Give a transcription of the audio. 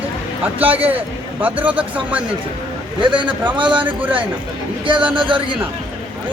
అట్లాగే భద్రతకు సంబంధించి ఏదైనా ప్రమాదానికి గురైనా ఇంకేదన్నా జరిగినా.